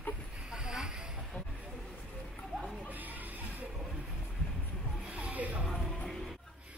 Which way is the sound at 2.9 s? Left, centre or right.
Right.